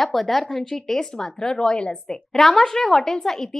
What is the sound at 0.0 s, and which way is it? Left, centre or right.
A woman's voice, centre.